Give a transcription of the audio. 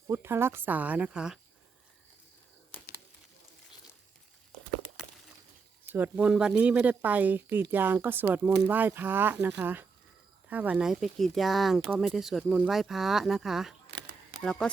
พุทธรักษานะคะ สวดมนต์วันนี้ไม่ได้ไปกรีดยางก็สวดมนต์ไหว้พระนะคะ ถ้าวันไหนไปกรีดยางก็ไม่ได้สวดมนต์ไหว้พระนะคะ เราก็